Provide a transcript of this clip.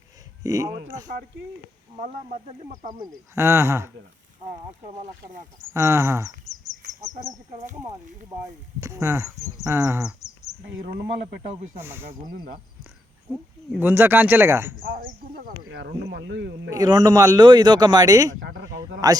వచ్చిన కాడికి మళ్ళా మధ్యలో మా తమ్మింది. అక్కడ మళ్ళీ అక్కడ దాకా. అక్కడ నుంచి ఇక్కడ దాకా మాది. ఇది బావి. అంటే ఈ రెండు మళ్ళీ పెట్ట అవుపిస్తాను నాకు గుంజుందా? గుంజ కాంచెలేగా. ఈ గుంజ కాదు. ఈ రెండు మళ్ళు ఉన్నాయి. ఈ రెండు మళ్ళు, ఇదొక మడి. చాటర్కి అవతల. ఆ.